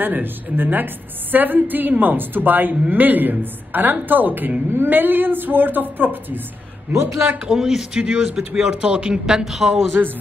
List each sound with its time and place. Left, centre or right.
0.0 s a woman's voice: right
6.9 s a man's voice: right
7.3 s a man's voice: centre